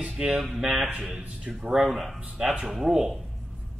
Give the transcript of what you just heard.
Give matches to grown-ups. That's a rule.